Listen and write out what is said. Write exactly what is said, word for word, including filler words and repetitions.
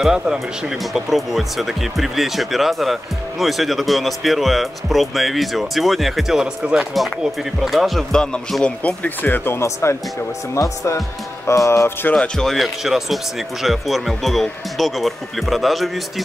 Оператором. Решили мы попробовать все-таки привлечь оператора. Ну и сегодня такое у нас первое пробное видео. Сегодня я хотел рассказать вам о перепродаже в данном жилом комплексе. Это у нас Альпика восемнадцать. Вчера человек, вчера собственник уже оформил договор, договор купли-продажи в юстиции.